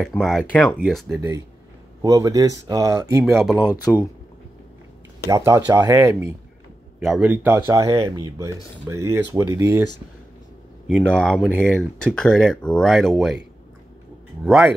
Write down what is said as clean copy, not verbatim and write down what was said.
My account yesterday. Whoever this email belonged to, y'all thought y'all had me. Y'all really thought y'all had me, but it is what it is. You know, I went ahead and took care of that right away. Right.